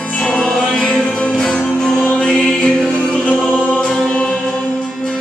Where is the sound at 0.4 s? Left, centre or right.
Centre.